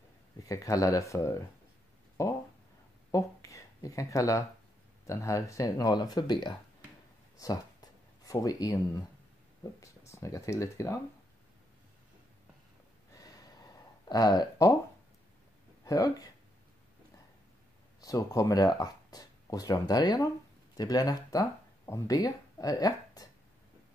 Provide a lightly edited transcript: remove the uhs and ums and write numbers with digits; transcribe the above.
Vi kan kalla det för A och vi kan kalla den här signalen för B. Så att får vi in, ups, snygga till lite grann. Är A hög så kommer det att gå ström därigenom. Det blir en etta. Om B är 1.